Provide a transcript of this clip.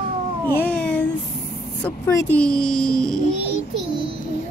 Yes, so pretty.